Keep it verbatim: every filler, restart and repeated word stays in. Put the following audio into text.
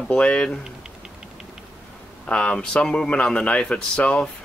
Blade, um, some movement on the knife itself.